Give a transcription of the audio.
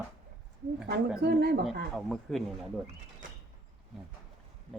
ฝันเมื่อคืนเลยบ่ค่ะ เอาเมื่อคืนนี่ล่ะโลด